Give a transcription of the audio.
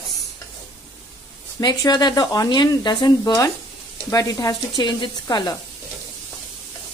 Make sure that the onion doesn't burn, but it has to change its color.